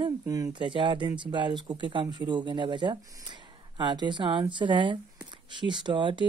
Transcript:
3-4 दिन बाद उसको के कम्म शुरू हो गया बच्चा? हाँ, तो इसका आंसर है, she started।